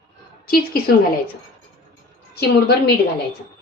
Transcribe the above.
चीज किसून घालायचं, चिमूटभर मीठ घालायचं.